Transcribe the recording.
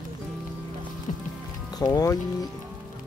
かわいい。